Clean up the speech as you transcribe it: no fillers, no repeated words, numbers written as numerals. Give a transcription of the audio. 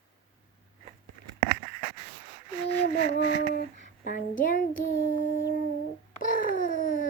Merhaba. Ben geldim.